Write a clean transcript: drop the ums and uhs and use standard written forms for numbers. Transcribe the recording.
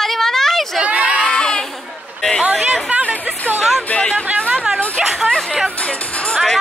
Des manèges? On vient de faire le disco round, on a vraiment mal au cœur.